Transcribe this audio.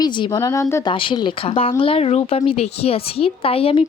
জীবনানন্দ দাশের লেখা। বাংলার রূপ আমি দেখিয়াছি, তাই আমি।